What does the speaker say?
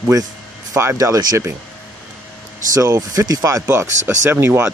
with $5 shipping. So for 55 bucks, a 70 watt